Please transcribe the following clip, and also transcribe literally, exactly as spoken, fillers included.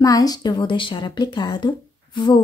Mas eu vou deixar aplicado, vou